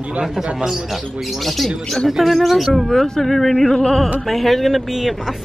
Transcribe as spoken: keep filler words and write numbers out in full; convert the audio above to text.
Estas o más. Así. Así está bien, nada. It started raining a lot. My hair's gonna be más.